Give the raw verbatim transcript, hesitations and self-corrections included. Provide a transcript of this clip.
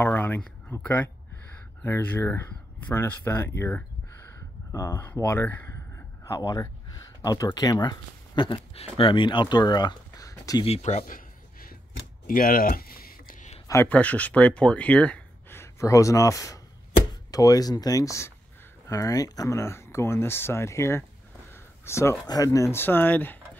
Awning. Okay, there's your furnace vent, your uh, water, hot water, outdoor camera, or I mean outdoor uh, T V prep. You got a high pressure spray port here for hosing off toys and things. All right, I'm gonna go in this side here. So heading inside.